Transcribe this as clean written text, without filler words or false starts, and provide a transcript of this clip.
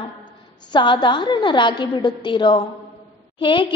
ಸಾಧಾರಣರಾಗಿ ಬಿಡುತ್ತೀರೋ? ಹೇಗೆ?